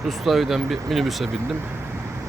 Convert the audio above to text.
Rustavi'den bir minibüse bindim.